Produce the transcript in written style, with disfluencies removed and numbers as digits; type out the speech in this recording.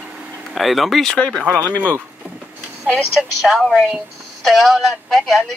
Hey, don't be scraping. Hold on, let me move. I just took a shower and took a whole lot back. I